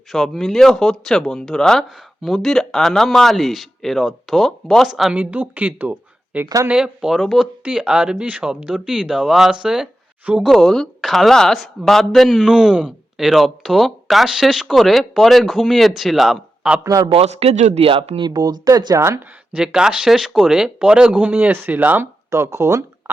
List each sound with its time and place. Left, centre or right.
0.1 s a man's voice: centre
5.1 s speech: right
6.7 s speech: centre
7.6 s speech: centre
10.5 s a man's voice: centre
16.8 s a man's voice: right
18.2 s speech: right
18.9 s speech: right
19.5 s speech: centre
21.2 s speech: right
22.0 s speech: right
23.1 s beatboxing: right